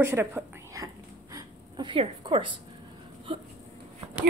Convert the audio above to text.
Where should I put my hat? Up here, of course.